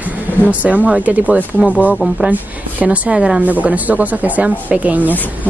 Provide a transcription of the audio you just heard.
No sé, vamos a ver qué tipo de espuma puedo comprar que no sea grande, porque necesito cosas que sean pequeñas.